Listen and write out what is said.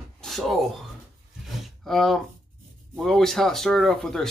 So, we always start off with our